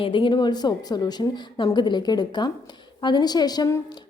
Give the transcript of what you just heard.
ഏതെങ്കിലും ഒരു soap solution നമുക്കിതിലേക്ക് എടുക്കാം. അതിനുശേഷം